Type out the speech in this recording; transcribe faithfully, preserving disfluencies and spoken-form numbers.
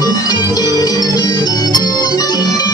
(no speech)